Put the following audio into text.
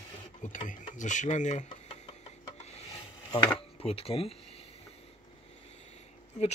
Tutaj zasilanie, a płytką.